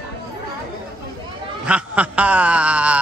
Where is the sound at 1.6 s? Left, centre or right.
Centre.